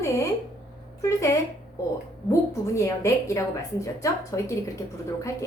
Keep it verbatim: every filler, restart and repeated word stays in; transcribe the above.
는 플룻의 어, 목 부분이에요. Neck이라고 말씀드렸죠? 저희끼리 그렇게 부르도록 할게요.